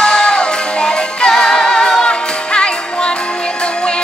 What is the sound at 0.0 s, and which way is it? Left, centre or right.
Music, left.